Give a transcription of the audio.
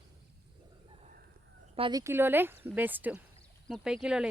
10 కిలోలే best. 30 కిలోలు.